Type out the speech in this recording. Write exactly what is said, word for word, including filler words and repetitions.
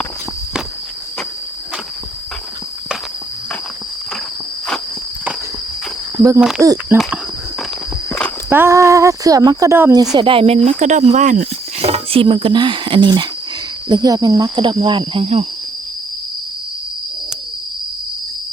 เบิ่งมักอึเนาะ ป้าเขื่อมักกะดอมยังเสียดายแม่นมักกะดอมว่าน สีมันก็น่าอันนี้นะ แล้วเขื่อเป็นมักกะดอมว่านทั้งเฮา